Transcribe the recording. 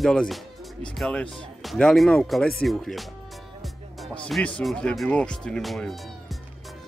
Dolazite? Iz Kalesije. Da li ima u Kalesiji uhljeba? Pa svi su uhljebi u opštini mojoj.